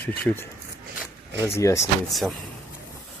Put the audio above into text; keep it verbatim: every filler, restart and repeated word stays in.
Чуть-чуть роз'яснюється.